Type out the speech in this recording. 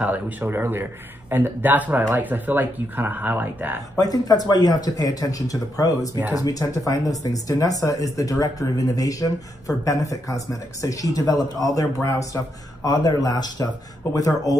Palette we showed earlier. And that's what I like, because I feel like you kind of highlight that. Well, I think that's why you have to pay attention to the pros, because we tend to find those things. Danessa is the director of innovation for Benefit Cosmetics. So she developed all their brow stuff, all their lash stuff, but with her old